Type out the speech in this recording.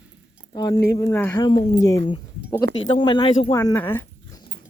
ตอนนี้เป็นเวลา5 โมงเย็น ปกติต้องไปไล่ทุกวันนะ